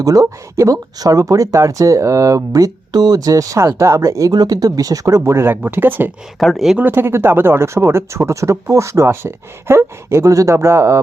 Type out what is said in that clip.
এবং সর্বোপরি তার যে মৃত্যু যে সালটা, আমরা এগুলো কিন্তু বিশেষ করে মনে রাখবো, ঠিক আছে? কারণ এগুলো থেকে কিন্তু আমাদের অনেক সময় অনেক ছোট ছোট প্রশ্ন আসে। হ্যাঁ, এগুলো যদি আমরা